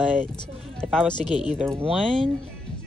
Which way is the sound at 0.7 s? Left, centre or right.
Centre.